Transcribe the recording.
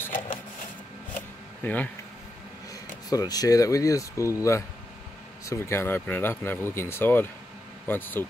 Anyway, thought I'd share that with you. We'll see if we can't open it up and have a look inside once it's all